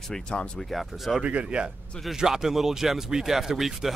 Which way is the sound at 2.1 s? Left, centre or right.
Centre.